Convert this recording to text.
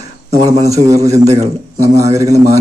നമ്മുടെ മനസ്സിൽ ഉയർന്ന ചിന്തകൾ, നമ്മൾ ആഗ്രഹിക്കുന്ന.